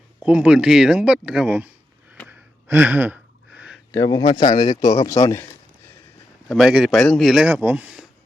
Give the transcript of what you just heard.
คุมพื้นที่ทั้งเบิดครับผม เดี๋ยวผมควานช้างได้จักตัวครับเช้านี้ ทำไมก็สิไปทั้งพี่เลยครับผม